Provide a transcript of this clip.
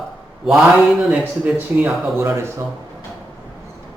Y는 X 대칭이 아까 뭐라 그랬어?